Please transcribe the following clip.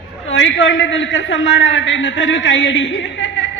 കോഴിക്കോടിന്റെ ദുൽഖർ സൽമാനാവട്ടെ ഇന്നത്തെ ഒരു കയ്യടി.